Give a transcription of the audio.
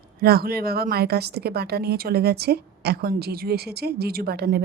রাহুলের বাবা মায়ের কাছ থেকে বাটা নিয়ে চলে গেছে, এখন জিজু এসেছে, জিজু বাটা নেবে।